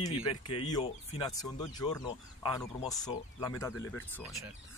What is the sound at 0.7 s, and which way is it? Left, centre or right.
Speech, centre.